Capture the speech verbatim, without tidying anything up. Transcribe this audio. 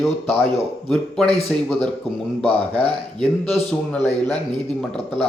தாயோ விற்பனை செய்வதற்கு முன்பாக எந்த சூழ்நிலையில் நீதிமன்றத்தில்.